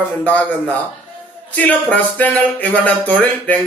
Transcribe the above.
ഉണ്ടാകുന്ന ചില പ്രശ്നങ്ങൾ ഇവരുടെ തൊഴിൽ രംഗ.